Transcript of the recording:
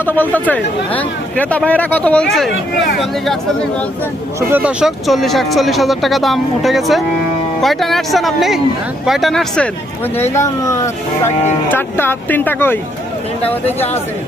কত বলতেছে? ক্রেতা ভাইরা কত বলছে? 40-41 বলছে। সুপ্রিয় দর্শক, 40-41 হাজার টাকা দাম উঠে গেছে। কয়টা নাটছেন আপনি? কয়টা নাটছেন? ওই নিলাম। চারটা। আর তিনটা কই? তিনটা ওদিকে আছে।